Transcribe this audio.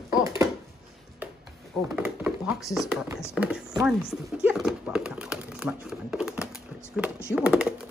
Oh, boxes are as much fun as the gift. Well, not quite as much fun, but it's good to chew on.